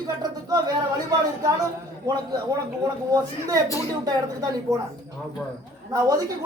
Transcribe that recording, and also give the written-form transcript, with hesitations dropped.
கட்டுறதுக்கோ வேற வழிபாடு இருக்கான்னு உனக்கு உனக்கு உனக்கு உன் சிந்தையை தூண்டி விட்ட இடத்துக்கு தான் நீ போன. நான் ஒதுக்கி.